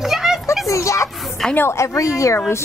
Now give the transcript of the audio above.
Yes! Yes! I know every year we